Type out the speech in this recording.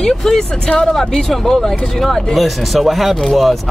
You please tell them I beat you in bowling, because you know I did. Listen, so what happened was